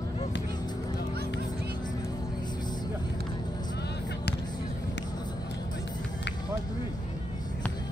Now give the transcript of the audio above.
5-3.